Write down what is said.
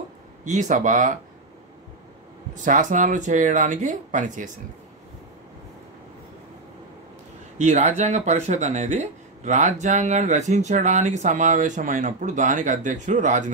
ఈ సభ శాసనాలు చేయడానికి పనిచేసింది. ఈ రాజ్యాంగ పరిషత్ అనేది రాజ్యాంగాన్ని రచించడానికి సమావేశమైనప్పుడు దానికి అధ్యక్షుడు రాజేంద్ర.